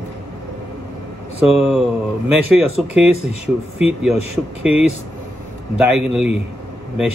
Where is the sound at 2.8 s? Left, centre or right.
Centre.